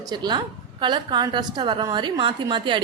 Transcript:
வச்சுக்கலாம். கலர் கான்ட்ராஸ்ட்டாக வர்ற மாதிரி மாற்றி மாற்றி.